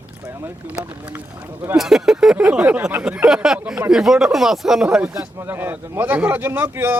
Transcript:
Reporter মাঝখানে হয়। মজা করার জন্য প্রিয়।